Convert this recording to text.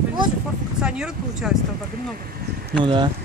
До сих пор функционирует, получается, там воды много. Ну да.